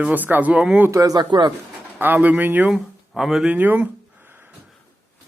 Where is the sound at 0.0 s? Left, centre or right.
Right.